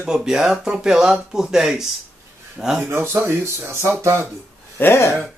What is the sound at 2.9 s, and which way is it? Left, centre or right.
Speech, right.